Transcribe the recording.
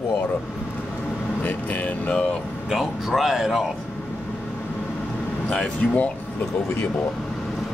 Water and don't dry it off. Now, if you want, look over here, boy.